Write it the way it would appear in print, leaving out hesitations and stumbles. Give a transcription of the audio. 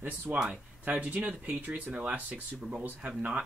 And this is why. Tyler, did you know the Patriots in their last 6 Super Bowls have not